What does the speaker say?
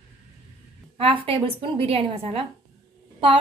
Half tablespoon biryani masala, పావు.